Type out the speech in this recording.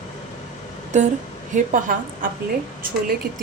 तर हे पहा, आपले छोले किती.